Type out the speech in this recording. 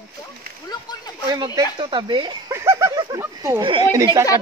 Uy, mag-take two tabi. Inigsaka.